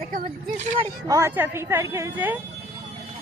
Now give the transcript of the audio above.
ও আচ্ছা, free fire খেলছে।